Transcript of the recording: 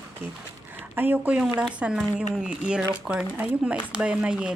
Ayoko yung lasa ng yung yellow corn. Ay, yung mais ba na yellow.